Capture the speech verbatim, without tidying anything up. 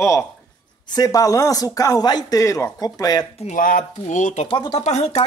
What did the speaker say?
Ó, você balança, o carro vai inteiro, ó, completo, pra um lado, pro outro, ó. Pode botar pra arrancar.